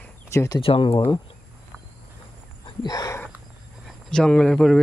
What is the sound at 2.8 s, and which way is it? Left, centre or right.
Speech, left.